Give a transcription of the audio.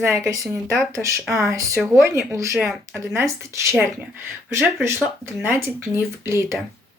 Знаю, яка сьогодні дата. Сьогодні вже 11 червня. Вже пройшло 11 днів літа.